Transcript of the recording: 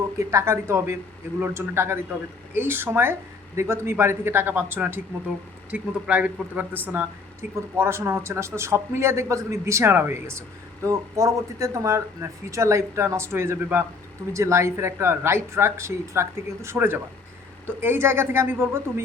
টাকা দিতে হবে, এগুলোর জন্য টাকা দিতে হবে। এই সময়ে দেখবা তুমি বাড়ি থেকে টাকা পাচ্ছ না ঠিক মতো, ঠিক মতো প্রাইভেট পড়তে পারতেছো না, ঠিক মতো পড়াশোনা হচ্ছে না, তো সব মিলিয়ে দেখবা যে তুমি দিশেহারা হয়ে গেছো। তো পরবর্তীতে তোমার ফিউচার লাইফটা নষ্ট হয়ে যাবে বা তুমি যে লাইফের একটা রাইট ট্র্যাক, সেই ট্র্যাক থেকে কিন্তু সরে যাবা। তো এই জায়গা থেকে আমি বলবো তুমি।